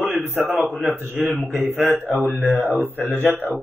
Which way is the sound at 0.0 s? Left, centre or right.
Right.